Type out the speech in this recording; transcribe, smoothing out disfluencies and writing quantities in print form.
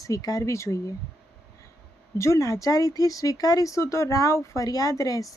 સ્વીકારવી જોઈએ. જો લાચારીથી સ્વીકારીશું તો રાવ ફરિયાદ રહેશે.